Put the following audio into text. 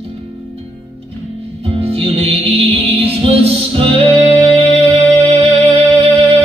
If you ladies would square.